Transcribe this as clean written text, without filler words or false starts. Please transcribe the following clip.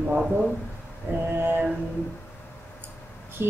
Model.